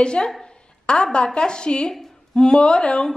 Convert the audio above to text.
Abacaxi, morango.